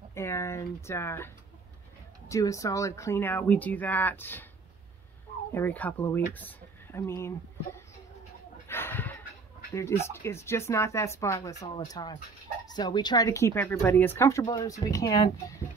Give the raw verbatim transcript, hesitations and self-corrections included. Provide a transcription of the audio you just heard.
and uh, do a solid clean out. We do that every couple of weeks. I mean, it's, it's just not that spotless all the time. So we try to keep everybody as comfortable as we can.